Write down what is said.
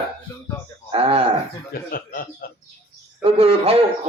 ก็คือเขา